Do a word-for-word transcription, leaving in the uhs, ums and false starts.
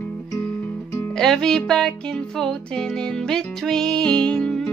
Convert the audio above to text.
Every back and forth and in between.